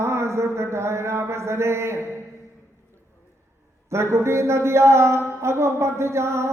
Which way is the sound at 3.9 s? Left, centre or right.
Right.